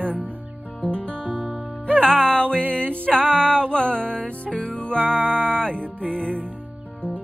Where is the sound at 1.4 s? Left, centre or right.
Right.